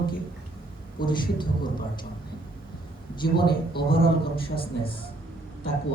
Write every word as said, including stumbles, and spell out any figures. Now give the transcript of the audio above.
পরিশুদ্ধ করবার জন্য জীবনে ওভারঅল কনসাসনেস, তাকওয়া।